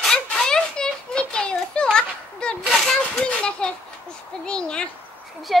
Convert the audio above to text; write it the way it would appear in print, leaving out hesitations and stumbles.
Om jag inte smickar jag så, då kan han skynda sig och springa. Ska vi köra?